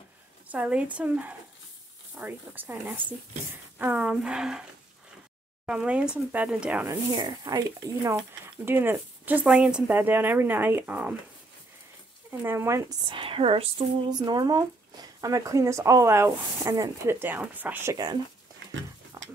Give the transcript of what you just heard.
So I laid some, sorry, it looks kind of nasty. I'm laying some bedding down in here. I'm doing this, just laying some bed down every night. And then once her stool's normal, I'm going to clean this all out and then put it down fresh again.